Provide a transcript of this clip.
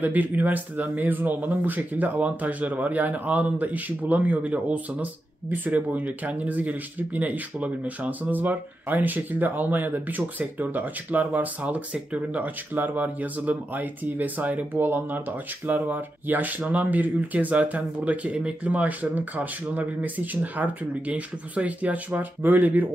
Bir üniversiteden mezun olmanın bu şekilde avantajları var. Yani anında işi bulamıyor bile olsanız bir süre boyunca kendinizi geliştirip yine iş bulabilme şansınız var. Aynı şekilde Almanya'da birçok sektörde açıklar var. Sağlık sektöründe açıklar var. Yazılım, IT vesaire bu alanlarda açıklar var. Yaşlanan bir ülke zaten, buradaki emekli maaşlarının karşılanabilmesi için her türlü genç nüfusa ihtiyaç var. Böyle bir